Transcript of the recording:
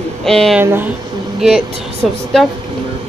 and get some stuff.